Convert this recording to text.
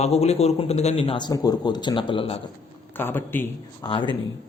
బాగోగులే కోరుకుంటుంది కానీ నీ నాశనం కోరుకోదు చిన్నపిల్లలాగా. కాబట్టి ఆవిడని.